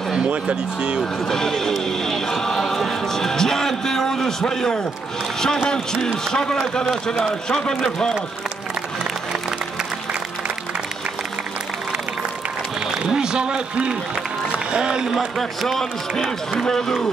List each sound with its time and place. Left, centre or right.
0.1 s speech: right
1.3 s a man's voice: centre
1.9 s music: centre
6.3 s a man's voice: centre
13.0 s a man's voice: centre
14.5 s a sound: centre
15.1 s a man's voice: centre
16.5 s a man's voice: centre